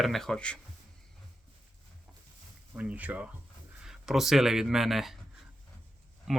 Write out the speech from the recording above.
Не хоче. Ну нічого. Просили від мене.